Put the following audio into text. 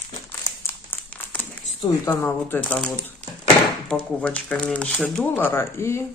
Стоит она вот эта вот упаковочка меньше доллара. И